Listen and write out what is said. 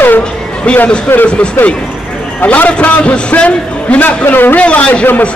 He understood his mistake. A lot of times with sin, you're not going to realize your mistake.